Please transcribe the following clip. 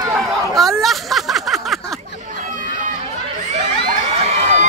Allah!